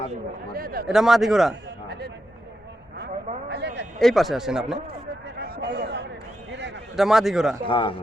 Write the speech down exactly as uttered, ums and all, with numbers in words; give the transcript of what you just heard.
এটা মাদি ঘোড়া। এই পাশে আসেন আপনি। এটা মাদি ঘোড়া। হ্যাঁ।